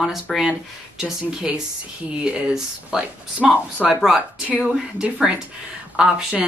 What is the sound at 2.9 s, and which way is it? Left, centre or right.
Speech, centre.